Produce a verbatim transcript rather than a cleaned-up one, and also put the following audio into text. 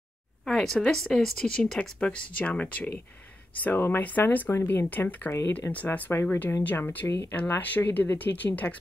All right, so this is Teaching Textbooks Geometry. So my son is going to be in tenth grade, and so that's why we're doing geometry. And last year he did the Teaching Textbooks.